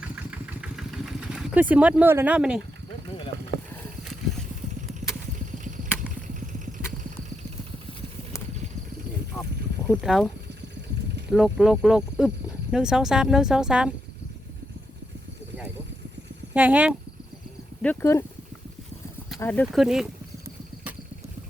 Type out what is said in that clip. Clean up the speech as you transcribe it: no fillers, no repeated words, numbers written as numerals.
คือสิหมดมือแล้วเนาะมันนี่ มือแล้ว ขุดเอาลกลกลกอึบหนึ่งสองสามหนึ่งสองสาม ใหญ่บ่ ใหญ่แห้งดึกขึ้น ดึกขึ้นอีก